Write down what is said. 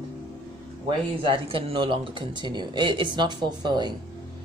Where he's at, he can no longer continue. It's not fulfilling.